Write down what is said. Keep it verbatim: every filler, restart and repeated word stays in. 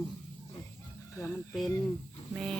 เถื่อมันเป็น แม่